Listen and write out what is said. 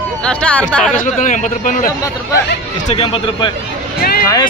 ಅಷ್ಟ ಅರ್ಧ. ಎಷ್ಟು ಗೊತ್ತ? 80 ರೂಪಾಯಿ ನೋಡಿ. 80 ರೂಪಾಯಿ. ಎಷ್ಟಕ್ಕೆ 80 ರೂಪಾಯಿ? ಕಾಯ.